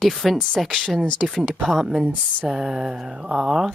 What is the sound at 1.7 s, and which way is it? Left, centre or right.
Mantra, centre.